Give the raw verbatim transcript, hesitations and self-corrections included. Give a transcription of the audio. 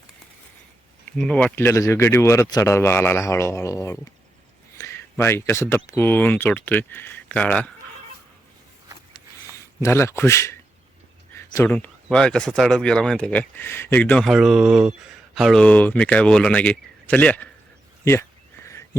मला वाटलेलं जे गडी वरच चढायला बघायला लागला हळू हळू हळू. बाई, कसं दपकून चढतोय काळा. झाला खुश चढून. बाय, कसं चढत गेला माहिती आहे काय? एकदम हळू हळू. मी काय बोललो नाही की. चल या या.